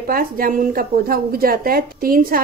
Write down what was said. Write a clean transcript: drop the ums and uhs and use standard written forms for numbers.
पास जामुन का पौधा उग जाता है। 3 साल।